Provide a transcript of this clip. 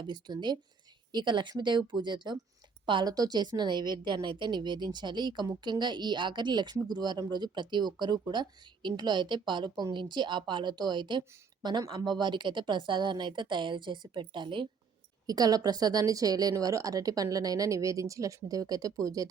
లభిస్తుంది. ఇక లక్ష్మీదేవి పూజతో పాలతో చేసిన నైవేద్యాన్ని అయితే నివేదించాలి. ఇక ముఖ్యంగా ఈ ఆఖరి లక్ష్మీ గురువారం రోజు ప్రతి ఒక్కరూ కూడా ఇంట్లో అయితే పాలు పొంగించి ఆ పాలతో అయితే మనం అమ్మవారికి అయితే ప్రసాదాన్ని అయితే తయారు చేసి పెట్టాలి. ఇక అలా ప్రసాదాన్ని చేయలేని వారు అరటి పండ్లనైనా నివేదించి లక్ష్మీదేవికి అయితే పూజ.